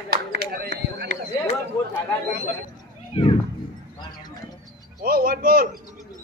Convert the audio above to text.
Oh, white ball.